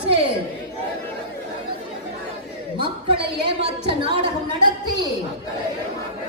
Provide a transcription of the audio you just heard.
மக்களை ஏமாற்ற நாடகம் நடத்தி.